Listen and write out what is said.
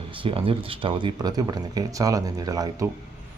ಅನಿರ್ದಿಷ್ಟಾವಧಿ ಪ್ರತಿಭಟನೆಗೆ ಚಾಲನೆ ನೀಡಲಾಯಿತು.